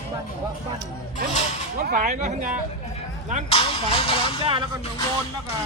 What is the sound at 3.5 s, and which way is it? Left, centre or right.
Speech, centre.